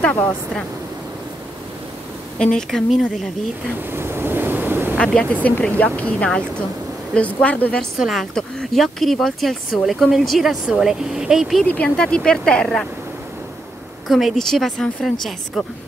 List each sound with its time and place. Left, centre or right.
0.0 s speech: left
2.3 s speech: centre
3.9 s waves: right
4.9 s speech: centre
8.0 s speech: centre
11.6 s speech: centre
14.0 s speech: centre